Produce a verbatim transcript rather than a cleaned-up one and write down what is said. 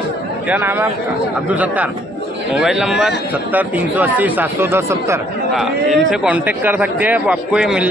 क्या नाम है आपका? अब्दुल सत्तार। Mobile number? सत्तर तीन सौ अस्सी सात सौ दस सत्तर। हाँ, इनसे कांटेक्ट कर सकते हैं, आपको ये मिल।